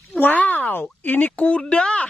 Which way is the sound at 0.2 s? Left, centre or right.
Left.